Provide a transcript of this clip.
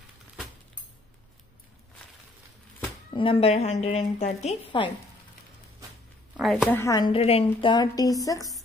Number 135. அடுத்து 136.